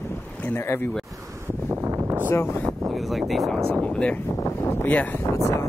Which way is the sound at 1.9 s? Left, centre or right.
Right.